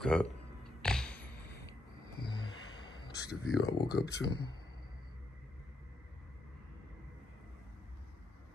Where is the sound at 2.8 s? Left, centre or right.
Centre.